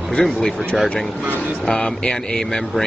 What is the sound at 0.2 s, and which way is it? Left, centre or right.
Speech, centre.